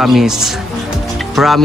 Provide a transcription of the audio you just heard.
Promise. Promise.